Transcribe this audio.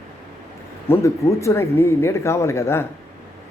ముందు కూర్చోడానికి నీడ కావాలి కదా.